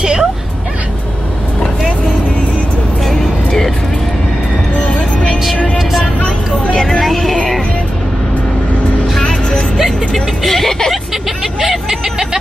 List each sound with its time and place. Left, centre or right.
0.0 s music: centre
3.1 s vehicle: centre
6.7 s vehicle: centre
7.1 s music: centre
10.4 s vehicle: centre
11.6 s vehicle: centre